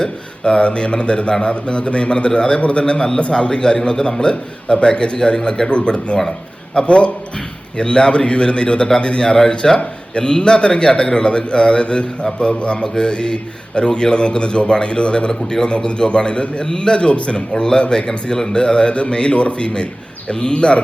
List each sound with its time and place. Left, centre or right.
0.0 s a man's voice: left
17.5 s a man's voice: left